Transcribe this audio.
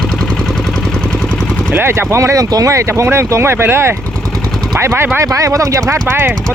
ไปเลยจับพวงมาได้ตรงๆไว้จับพวงมาได้ตรงๆไว้ไปเลย ไปไปไปไปไม่ต้องเหยียบคลัตช์ไป